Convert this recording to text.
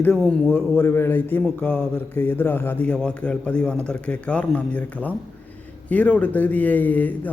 இதுவும் ஒருவேளை திமுகவிற்கு எதிராக அதிக வாக்குகள் பதிவானதற்கு காரணம் இருக்கலாம். ஈரோடு தொகுதியை.